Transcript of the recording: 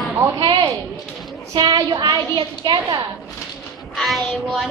Okay. Share your idea together. I want.